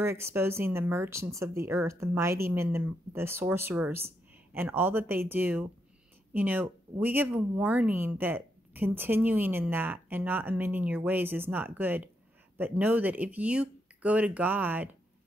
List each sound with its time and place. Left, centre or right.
0.0 s speech: centre